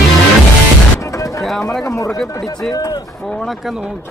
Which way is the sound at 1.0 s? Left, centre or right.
Left.